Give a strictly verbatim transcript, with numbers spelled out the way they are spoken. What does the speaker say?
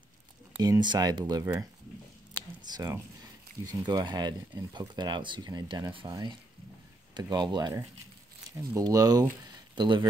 Inside the liver. So you can go ahead and poke that out so you can identify the gallbladder. And below the liver.